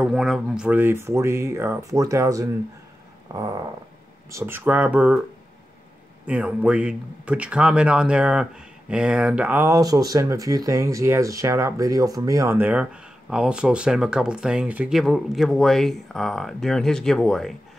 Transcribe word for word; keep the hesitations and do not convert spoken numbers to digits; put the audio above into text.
One of them for the forty, uh, four thousand uh, subscriber, you know, where you put your comment on there. And I also sent him a few things. He has a shout out video for me on there. I also sent him a couple things to give, give away uh, during his giveaway.